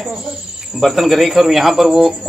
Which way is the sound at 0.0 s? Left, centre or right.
Centre.